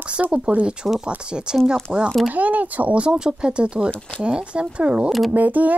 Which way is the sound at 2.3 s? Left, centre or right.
Right.